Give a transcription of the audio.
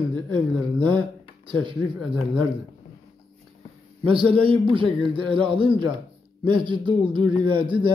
Evlerine teşrif ederlerdi. Meseleyi bu şekilde ele alınca mescitte olduğu rivayeti de.